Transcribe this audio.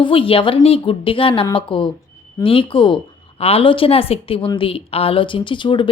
నువ్వు ఎవరినీ గుడ్డిగా నమ్మకు. నీకు ఆలోచనా శక్తి ఉంది, ఆలోచించి చూడు.